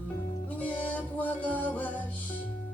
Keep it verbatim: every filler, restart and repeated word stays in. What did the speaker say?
Mnie błagałeś.